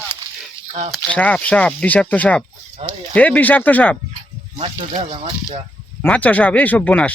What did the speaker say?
সাপ সাপ, বিষাক্ত সাপ, এই বিষাক্ত সাপ, মাছ সাপ, এই সব বোনাস।